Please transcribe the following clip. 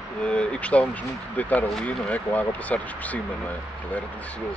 E gostávamos muito de deitar ali, não é? Com a água a passar-nos por cima, não é? Aquilo era delicioso.